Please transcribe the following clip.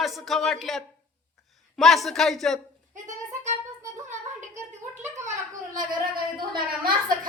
मास खा वाटल्यात, मास खायच्यात. हे तर मी सकाळपासून धुणं भांडी करते, उठलं का मला करू लागा रगाळे धुला का मासं.